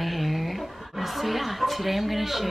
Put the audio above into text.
Hair. So yeah, today I'm gonna show